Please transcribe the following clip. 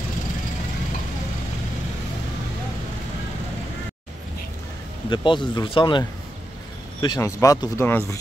Depozyt zwrócony, 1000 batów do nas wróciło.